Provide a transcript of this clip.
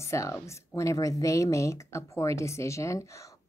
Themselves whenever they make a poor decision.